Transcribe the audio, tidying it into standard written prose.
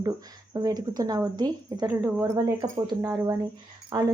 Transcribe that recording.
నువ్వు ఎదుగుతున్న కొద్దీ ఇతరులు ఓర్వలేకపోతున్నారు అని.